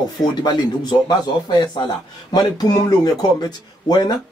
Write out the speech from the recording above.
Awu40 balinde bazofesa la. Kumane kuphuma umlungu ekhomba ethi wena.